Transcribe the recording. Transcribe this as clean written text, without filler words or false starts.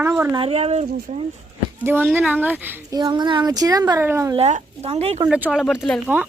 பனைமரம் நிறையாவே இருக்கும் ஃப்ரெண்ட்ஸ். இது வந்து நாங்கள் சிதம்பரம் இல்லை, கங்கை கொண்ட சோழபுரத்தில் இருக்கோம்.